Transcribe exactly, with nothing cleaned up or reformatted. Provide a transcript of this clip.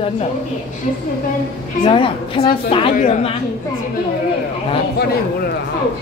人了，九点十四分，你想想看到傻眼吗？请在第二月台啊，换衣服了啦。